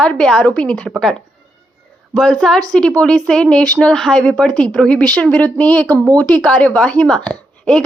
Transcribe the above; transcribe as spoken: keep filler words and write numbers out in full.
બે આરોપીની ધરપકડ. વલસાડ સિટી પોલીસે નેશનલ હાઈવે પરથી પ્રોહિબિશન વિરુદ્ધની એક મોટી કાર્યવાહીમાં એક.